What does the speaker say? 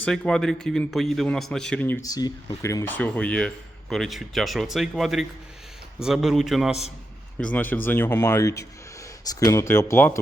Цей квадрик, і він поїде у нас на Чернівці. Окрім усього, є перечуття, що цей квадрик заберуть у нас, значить, за нього мають скинути оплату.